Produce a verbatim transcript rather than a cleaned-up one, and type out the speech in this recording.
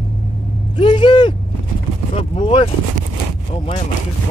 What's up, boys? Oh man, my kids.